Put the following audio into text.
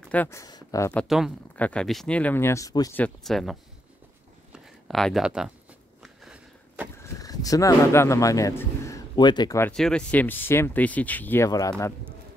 Потом, как объяснили мне, спустят цену. Айдата. Цена на данный момент у этой квартиры 77 тысяч евро.